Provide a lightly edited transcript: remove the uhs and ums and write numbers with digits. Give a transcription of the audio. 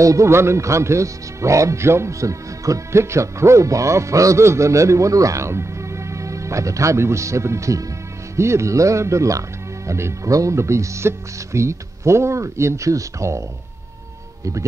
All the running contests, broad jumps, and could pitch a crowbar further than anyone around. By the time he was 17, he had learned a lot, and he'd grown to be 6 feet 4 inches tall. He began